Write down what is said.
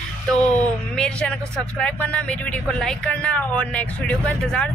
तो मेरे चैनल को सब्सक्राइब करना, मेरी वीडियो को लाइक करना और नेक्स्ट वीडियो का इंतज़ार।